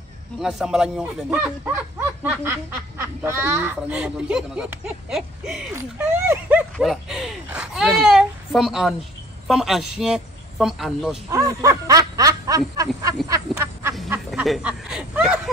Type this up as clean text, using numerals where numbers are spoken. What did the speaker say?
N ka sanbala ɲɔgɔn filɛ nin ye. I fara ɲɔgɔn kan dɔɔni sisan ka na sa. Voilà. Femme en chien, femme en os.